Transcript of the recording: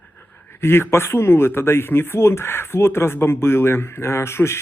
Їх посунули, тоді їхній флот розбомбили. Що